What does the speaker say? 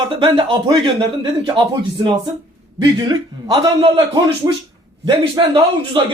Ben de Apo'yu gönderdim. Dedim ki Apo gitsin alsın. Bir günlük. Adamlarla konuşmuş. Demiş ben daha ucuza.